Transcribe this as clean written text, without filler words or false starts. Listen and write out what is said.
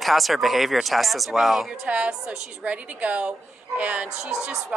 Passed her behavior test as well. Behavior test, so she's ready to go, and she's just,